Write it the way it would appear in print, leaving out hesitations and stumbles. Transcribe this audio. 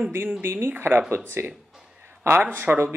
দিন দিনই খারাপ হচ্ছে। আর।